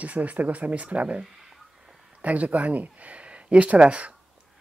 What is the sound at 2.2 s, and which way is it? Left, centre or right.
Speech, right.